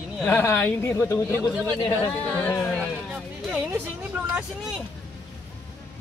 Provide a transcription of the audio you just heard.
Nah, ini gue tunggu-tunggu sebenarnya. Ya ini sih, ini belum nasi nih.